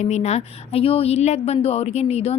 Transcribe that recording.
ಮೀನಾ. ಅಯ್ಯೋ, ಇಲ್ಯಾಕೆ ಬಂದು ಅವ್ರಿಗೇನು ಇದೊಂದು.